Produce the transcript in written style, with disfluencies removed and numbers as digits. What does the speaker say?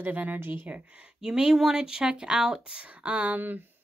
Energy here. You may want to check out